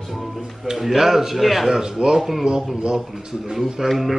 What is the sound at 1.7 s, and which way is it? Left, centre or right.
Speech, right.